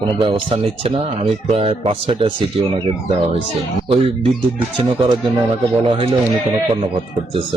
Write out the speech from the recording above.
কোনো ব্যবস্থা নিচ্ছে না। আমি প্রায় 5-6টা চিঠি ওনাকে দেওয়া হয়েছে। ওই বিদ্যুৎ বিচ্ছিন্ন করার জন্য ওনাকে বলা হইলে উনি কোনো কর্ণপাত করতেছে।